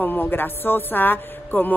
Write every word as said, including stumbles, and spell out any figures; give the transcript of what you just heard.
Como grasosa, como